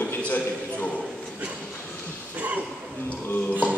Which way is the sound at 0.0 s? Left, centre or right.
Left.